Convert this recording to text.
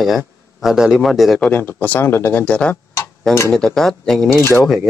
Ya. Ada 5 direktor yang terpasang dan dengan jarak yang ini dekat, yang ini jauh ya guys.